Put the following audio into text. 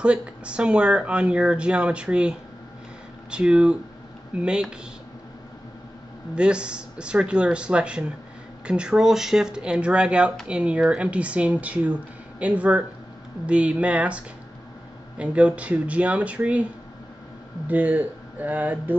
Click somewhere on your geometry to make this circular selection. Control Shift and drag out in your empty scene to invert the mask, and go to Geometry, Delete.